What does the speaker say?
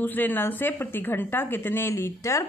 दूसरे नल से प्रति घंटा कितने लीटर